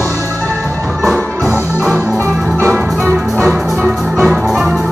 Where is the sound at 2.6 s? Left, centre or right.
Right.